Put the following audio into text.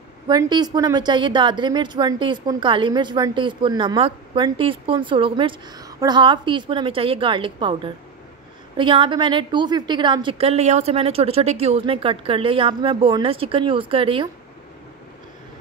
1 teaspoon हमें चाहिए दादरी मिर्च, 1 टीस्पून काली मिर्च, 1 टीस्पून नमक, 1 टीस्पून सुरख मिर्च और हाफ टी स्पून हमें चाहिए गार्लिक पाउडर। और यहाँ पे मैंने 250 ग्राम चिकन लिया, उसे मैंने छोटे छोटे क्यूब्स में कट कर लिया। यहाँ पे मैं boneless chicken use कर रही हूँ।